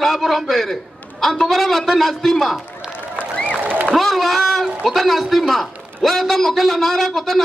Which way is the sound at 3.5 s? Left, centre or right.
Right.